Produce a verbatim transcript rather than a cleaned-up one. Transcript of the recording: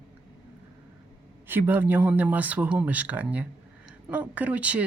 Хіба в нього нема свого мешкання? Ну, коротше,